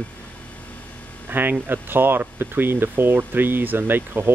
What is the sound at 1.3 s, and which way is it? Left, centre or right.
Speech, right.